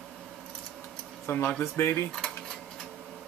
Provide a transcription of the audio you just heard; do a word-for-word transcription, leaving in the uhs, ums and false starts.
Let's unlock this baby.